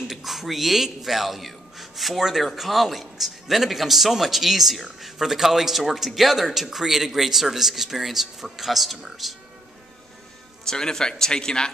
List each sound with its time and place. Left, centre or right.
0.1 s a sound: centre
1.0 s a man's voice: centre
10.6 s a man's voice: left